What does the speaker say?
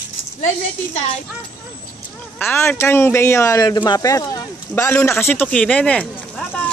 Lene, tita. Ah, kang bengi ya dumapit. Balu na kasi tuki ne, ne. Bye-bye.